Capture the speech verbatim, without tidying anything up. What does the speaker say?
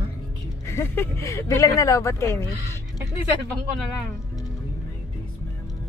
Biglang nalobat kay Mitch. Hindi, cellphone ko na lang.